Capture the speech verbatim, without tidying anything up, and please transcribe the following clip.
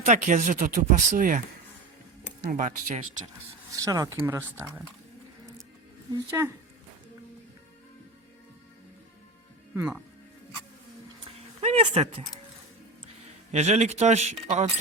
Tak jest, że to tu pasuje. Zobaczcie jeszcze raz. Z szerokim rozstawem. Widzicie? No. No i niestety. Jeżeli ktoś o